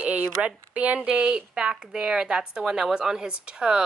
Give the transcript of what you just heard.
A red Band-Aid back there. That's the one that was on his toe.